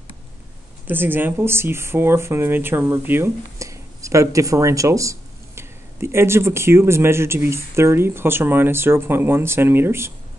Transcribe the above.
This example, C4 from the midterm review, is about differentials. The edge of a cube is measured to be 30 plus or minus 0.1 centimeters.